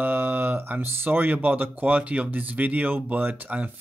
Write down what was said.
I'm sorry about the quality of this video, but I'm